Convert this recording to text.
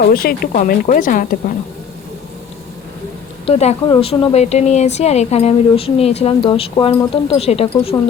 অবশ্যই একটু কমেন্ট করে জানাতে পারো। তো দেখো রসুনও বেটে নিয়েছি, আর এখানে আমি রসুন নিয়েছিলাম 10 কোয়ার মতন। তো সেটা খুব সুন্দর।